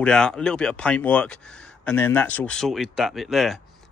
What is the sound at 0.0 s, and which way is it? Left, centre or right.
Speech, centre.